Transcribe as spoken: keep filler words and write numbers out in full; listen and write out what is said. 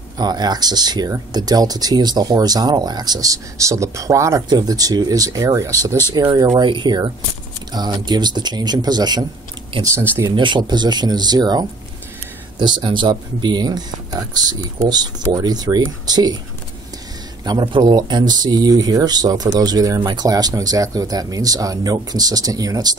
uh, axis here. The delta t is the horizontal axis. So the product of the two is area. So this area right here uh, gives the change in position. And since the initial position is zero, this ends up being x equals forty-three t. Now I'm going to put a little N C U here, so for those of you there in my class know exactly what that means. Uh, note consistent units.